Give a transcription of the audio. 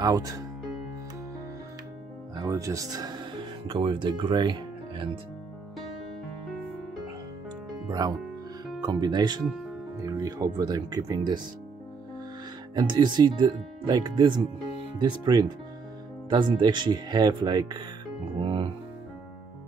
Out. I will just go with the gray and brown combination. I really hope that I'm keeping this. And you see, this print doesn't actually have like